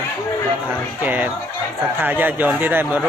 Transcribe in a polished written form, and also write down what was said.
แก่ศรัทธาญาติโยมที่ได้มาร่วม